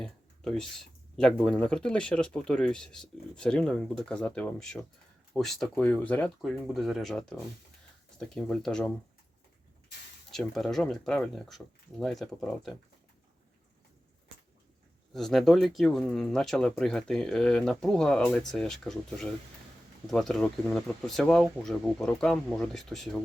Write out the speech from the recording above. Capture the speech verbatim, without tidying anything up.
Тобто, як би ви не накрутили, ще раз повторююсь, все рівно він буде казати вам, що ось з такою зарядкою він буде заряджати вам з таким вольтажом. Чи амперажом, як правильно, якщо знаєте, поправте. З недоліків почала пригати е, напруга, але це, я ж кажу, це вже два-три роки він мене пропрацював, вже був по рокам, може, десь хтось його.